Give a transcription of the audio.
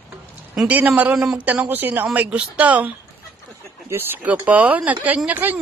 Hindi na marunong magtanong kung sino ang may gusto. Diyos ko po, nagkanya-kanya.